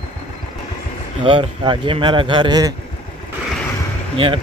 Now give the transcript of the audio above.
और आगे मेरा घर है। यहाँ।